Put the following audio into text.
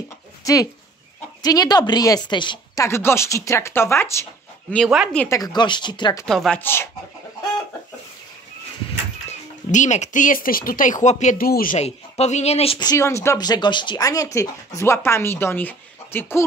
Ty niedobry jesteś. Tak gości traktować? Nieładnie tak gości traktować. Dimek, ty jesteś tutaj, chłopie, dłużej. Powinieneś przyjąć dobrze gości, a nie ty z łapami do nich. Ty.